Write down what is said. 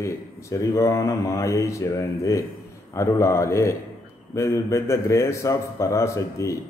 செறிவான மாயை சிதைந்து அருளாலே, by the grace of Parasakthi.